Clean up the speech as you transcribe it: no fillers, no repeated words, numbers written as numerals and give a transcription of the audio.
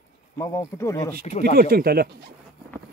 Ma wa petrol yo. Petrol ching ta la.